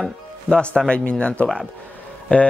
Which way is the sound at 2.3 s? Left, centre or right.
Left.